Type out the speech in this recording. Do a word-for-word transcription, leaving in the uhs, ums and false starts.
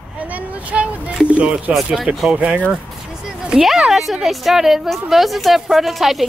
And then we'll try with this. So it's uh, just a coat hanger? This is a Yeah, that's what they started with. Most of their prototyping.